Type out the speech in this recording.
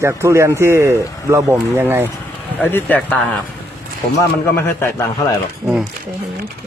จากทุเรียนที่เราบ่มยังไง ไอ้ที่แตกต่างอ่ะผมว่ามันก็ไม่ค่อยแตกต่างเท่าไหร่หรอก อืม เห็นไหม